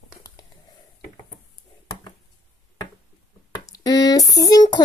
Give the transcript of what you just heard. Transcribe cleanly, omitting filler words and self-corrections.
Sizin